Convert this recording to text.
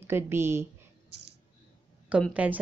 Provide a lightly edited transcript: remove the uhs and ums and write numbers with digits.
Could be compensatory.